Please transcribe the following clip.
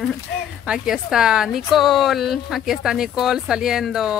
Aquí está Nicole, aquí está Nicole saliendo.